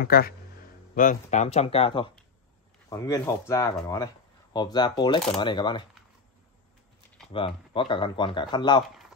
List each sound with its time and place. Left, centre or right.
0.0 s speech: left
7.3 s speech: centre